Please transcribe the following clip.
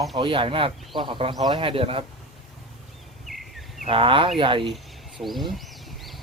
องเขาใหญ่มากเพราะเขากำลังท้องได้5 เดือนนะครับ ขาใหญ่สูง